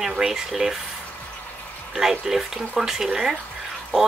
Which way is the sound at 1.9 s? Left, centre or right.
Centre.